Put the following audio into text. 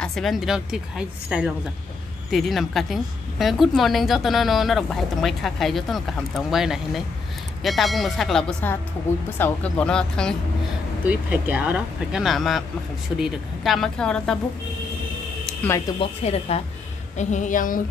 Aseban dino thik hai style wngjak. Teri nam cutting. Good morning jotono no, norok bahai tongbai kha khai jotono kaham tongbai na hinwi. Ke tabuk no sakla bwsa thugui bwsa o khe bono thangwi twi phaikha oro phaikha na ama mwkhang suri rwkha. Khe ama khe oro tabuk maituk bok se rwkha. Yang.